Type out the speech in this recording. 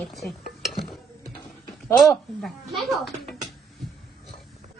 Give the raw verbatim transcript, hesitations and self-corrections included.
ও।